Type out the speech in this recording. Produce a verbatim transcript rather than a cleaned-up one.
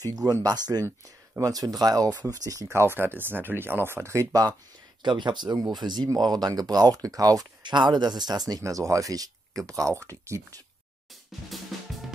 Figuren basteln. Wenn man es für drei Euro fünfzig gekauft hat, ist es natürlich auch noch vertretbar. Ich glaube, ich habe es irgendwo für sieben Euro dann gebraucht gekauft. Schade, dass es das nicht mehr so häufig gebraucht gibt.